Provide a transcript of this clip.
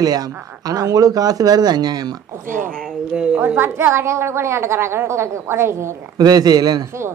இல்லையா? ஆனால் உங்களுக்கு காசு வருதா நியாயமா? ஒரு 10 ரூபா காசு எங்களுக்கு வெளிநாட்டுக்காரர்கள் எங்களுக்கு உதவி செய்யல. உதவி செய்யல.